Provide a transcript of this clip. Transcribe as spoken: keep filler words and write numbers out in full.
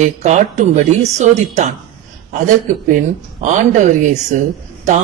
காட்டும்படி சோதித்தான். அதற்கு பின் ஆண்டவர் இயேசு.